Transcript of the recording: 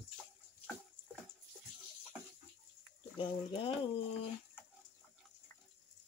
Gaul-gaul.